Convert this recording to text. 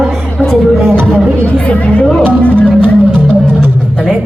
ว่าจะดูแลแพรวให้ดีที่สุดนะลูก แต่เล็ก